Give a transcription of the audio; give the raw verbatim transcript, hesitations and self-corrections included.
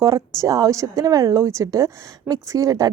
കുറച്ച് ആവശ്യത്തിന് വെള്ളം ഒഴിച്ചിട്ട് മിക്സിയിലിട്ട്.